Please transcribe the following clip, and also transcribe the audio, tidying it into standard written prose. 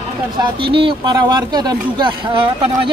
Dan saat ini para warga dan juga.